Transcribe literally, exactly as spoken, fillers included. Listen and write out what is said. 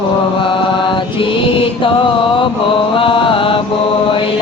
ભવ ચિતો ભવ બોલ.